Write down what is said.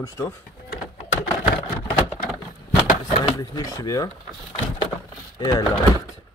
Kunststoff. Ist eigentlich nicht schwer, eher leicht.